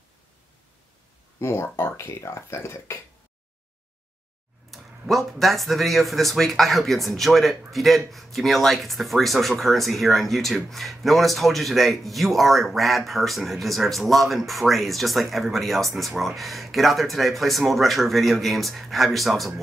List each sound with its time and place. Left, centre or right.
1.4 s speech: left
4.6 s speech: centre